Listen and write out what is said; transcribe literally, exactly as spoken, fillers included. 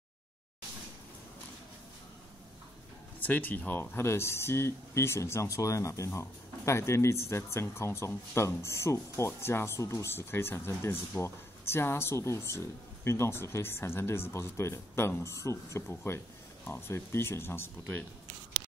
这一题吼，它的 C、B 选项错在哪边吼？带电粒子在真空中等速或加速度时可以产生电磁波，加速度时运动时可以产生电磁波是对的，等速就不会。好，所以 B 选项是不对的。